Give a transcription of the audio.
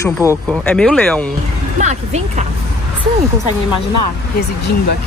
Um pouco. É meio leão. Mac, vem cá. Você não consegue me imaginar residindo aqui?